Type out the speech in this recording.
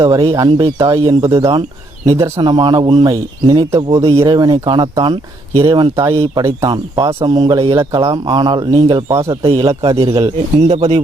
வரை அன்பே தாய் என்பதுதான் நிதர்சனமான உண்மை. நினைத்தபோது இறைவனை காணத்தான் இறைவன் தாயை படைத்தான். பாசம் உங்களை இழக்கலாம், ஆனால் நீங்கள் பாசத்தை இழக்காதீர்கள். இந்த பதிவு.